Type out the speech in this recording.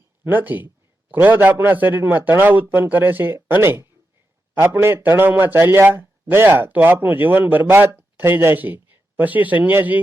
નથી. ક્રોધ આપણા શરીરમાં તણાવ ઉત્પન્ન કરે છે અને આપણે તણાવમાં ચાલ્યા ગયા તો આપણું જીવન બરબાદ થઈ જાય છે. પછી સંન્યાસી.